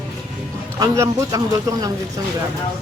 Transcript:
Ang lambot ang lutong ng lechon, grabe.